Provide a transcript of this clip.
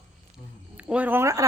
โอ้ยร้อง